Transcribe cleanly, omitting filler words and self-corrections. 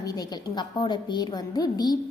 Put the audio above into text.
கவிதைகள். எங்கள் அப்பாவோட பேர் வந்து டி.